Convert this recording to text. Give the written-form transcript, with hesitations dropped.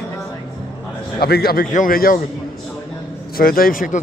Abych jenom věděl, co je tady všechno.